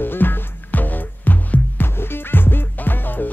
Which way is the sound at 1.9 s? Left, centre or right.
Left.